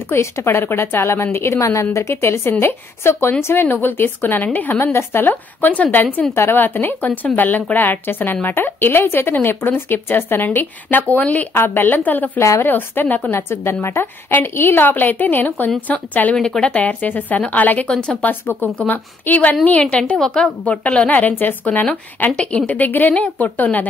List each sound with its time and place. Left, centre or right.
0.1 s a woman's voice: left
12.4 s a woman's voice: left
12.6 s a woman's voice: left
16.3 s a woman's voice: centre
18.8 s a woman's voice: left
22.4 s speech: centre
22.7 s a woman's voice: left